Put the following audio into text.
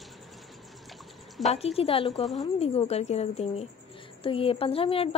बाकी की दालों को अब हम भिगो करके रख देंगे। तो ये 15 मिनट।